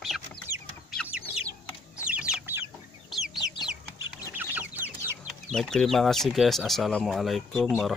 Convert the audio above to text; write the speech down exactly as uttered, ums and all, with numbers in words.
Baik, terima kasih guys. Assalamualaikum warahmatullahi.